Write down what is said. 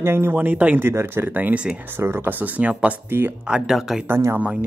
Ini wanita inti dari cerita ini sih. Seluruh kasusnya pasti ada kaitannya sama ini.